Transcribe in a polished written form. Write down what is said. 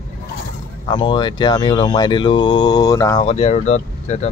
এতিয়া আমি সোমাই দিলোঁ নাহৰকটীয়া ৰোডত, যিহেতু।